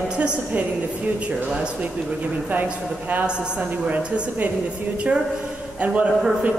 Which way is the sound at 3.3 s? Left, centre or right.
Centre.